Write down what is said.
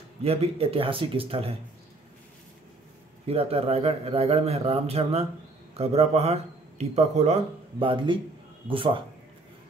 यह भी ऐतिहासिक स्थल है। फिर आता है रायगढ़। रायगढ़ में है राम झरना, कबरा पहाड़, टीपाखोल और बादली गुफा।